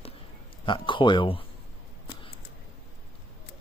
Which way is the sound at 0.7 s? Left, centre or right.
Left.